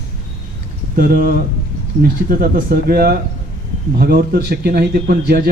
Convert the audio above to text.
तर निश्चितच आता सगळ्या भागावर तर शक्य नाही ते, पण ज्या ज्या.